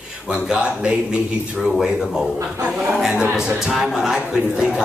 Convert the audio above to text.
When God made me, He threw away the mold. And there was a time when I couldn't think.